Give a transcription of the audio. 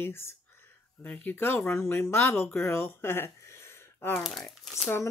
There you go, runway model girl. All right, so I'm